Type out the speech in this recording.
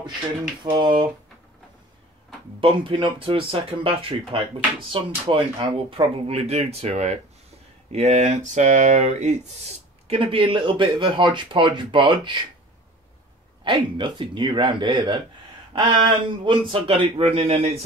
Option for bumping up to a second battery pack, which at some point I will probably do to it. Yeah, so it's going to be a little bit of a hodgepodge bodge. Ain't nothing new round here then. And once I've got it running and it's